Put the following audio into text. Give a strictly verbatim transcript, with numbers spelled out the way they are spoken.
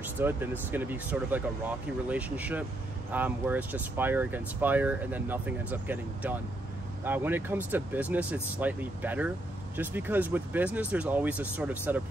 Then this is gonna be sort of like a rocky relationship, um, where it's just fire against fire and then nothing ends up getting done. Uh, when it comes to business, it's slightly better, just because with business, there's always a sort of set of